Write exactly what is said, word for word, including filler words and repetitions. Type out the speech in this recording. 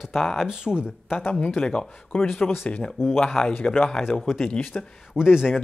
Tá absurda, tá, tá muito legal. Como eu disse pra vocês, né? O Arraes, Gabriel Arraes é o roteirista, o desenho é